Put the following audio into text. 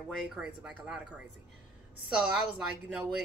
Way crazy, like a lot of crazy. So I was like, you know what?